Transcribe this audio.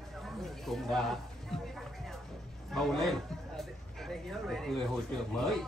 Cũng đã bầu lên một người hội trưởng mới.